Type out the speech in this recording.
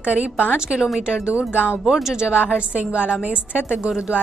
करीब 5 किलोमीटर दूर गांव बुर्ज जवाहर सिंह वाला में स्थित गुरुद्वारा।